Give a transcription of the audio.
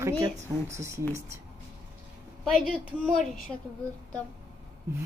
Хотят солнце съесть. Пойдут в море, сейчас будут там.